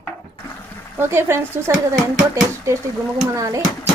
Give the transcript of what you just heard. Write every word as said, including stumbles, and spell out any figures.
Okay friends, చూసారు కదా, ఎంతో టేస్ట్ టేస్టీ గుమగుమలాడే.